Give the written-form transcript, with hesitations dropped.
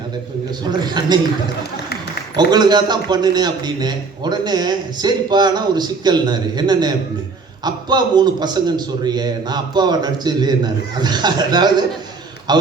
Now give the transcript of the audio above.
அதை இப்போ இங்கே சொல்கிறேன் அன்னைக்கிட்ட, உங்களுக்காக தான் பண்ணுனேன் அப்படின்னு. உடனே சரிப்பா, ஆனால் ஒரு சிக்கல்னாரு. என்னென்ன அப்படின்னு, அப்பா 3 பசங்கன்னு சொல்கிறீங்க, நான் அப்பாவை நடிச்சது இல்லையேன்னாரு. அதாவது.